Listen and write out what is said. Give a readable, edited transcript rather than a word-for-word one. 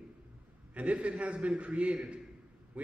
And if it has been created, we